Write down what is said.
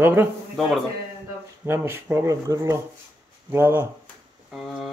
Dobro? Dobar dan. Dobro. Nemaš problem, grlo, glava?